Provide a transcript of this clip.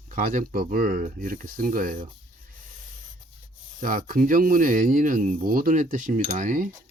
가정법을 이렇게 쓴 거예요. 자, 긍정문의 any는 모든의 뜻입니다.